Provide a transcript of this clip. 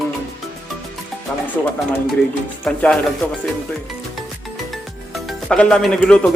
Tamang sukat ng mga ingredients. Tansyahe lang to kasi ano to eh. Matagal namin nagluluto.